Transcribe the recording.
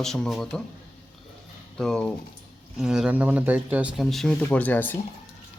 সম্ভবত। তো রান্নাবান্নার দায়িত্ব আজকে আমি সীমিত পর্যায়ে আছি।